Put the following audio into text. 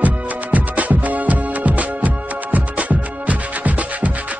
(no speech)